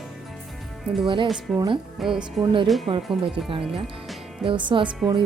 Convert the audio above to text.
ഇതുപോലെ സ്പൂണിനൊരു കുഴപ്പം പറ്റി കാണില്ല. ദിവസവും ആ സ്പൂൺ.